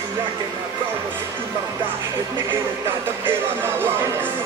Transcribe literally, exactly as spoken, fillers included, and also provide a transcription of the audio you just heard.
Näkemään kauas ja ymmärtää, et me eletään tän elämää laulaa.